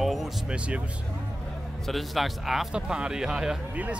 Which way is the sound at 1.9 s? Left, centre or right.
Centre.